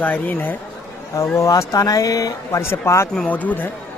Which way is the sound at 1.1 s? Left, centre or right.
Left.